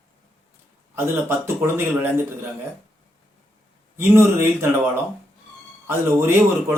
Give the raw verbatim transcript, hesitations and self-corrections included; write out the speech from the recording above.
அதில் பத்து குழந்தைகள் விளையாண்டுட்டு இருக்கிறாங்க. இன்னொரு ரயில் தண்டவாளம், அதில் ஒரே ஒரு குழந்தை.